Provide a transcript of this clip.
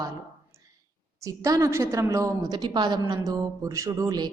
చిత్తా నక్షత్రంలో మొదటి పాదం నందు పురుషుడు లేక.